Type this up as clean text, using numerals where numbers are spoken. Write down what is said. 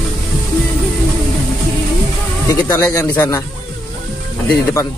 Jadi kita lihat yang di sana. Nanti di depan.